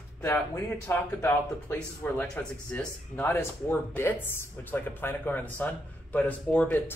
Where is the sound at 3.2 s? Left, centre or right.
Left.